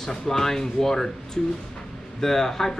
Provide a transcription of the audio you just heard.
Supplying water to the high